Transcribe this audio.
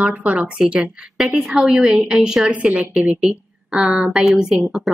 Not for oxygen. That is how you ensure selectivity by using a